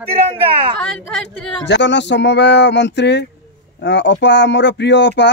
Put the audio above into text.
ତିରଙ୍ଗା। ଜାତନ ସମବାୟ ମନ୍ତ୍ରୀ ଅପା, ଆମର ପ୍ରିୟ ଅପା।